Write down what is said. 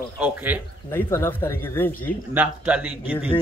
Okay. Naitwa Naftali Githinji. Naftali Githinji.